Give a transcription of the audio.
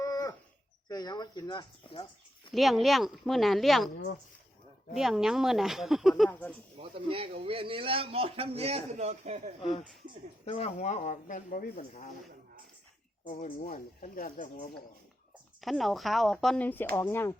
เสียหยังมากินนะเดี๋ยว เลี้ยงเลี้ยงมื้อน่ะเลี้ยง เลี้ยงหยังมื้อน่ะ หมอตำแยก็เวียนนี่แหละหมอตำแยสะดอก เออแต่ว่าหัวออกแม่นบ่มีปัญหานะเพราะเพิ่นง่วนคันยานแต่หัวบ่ออก คันเอาขาออกก้อนหนึงสิออกยาก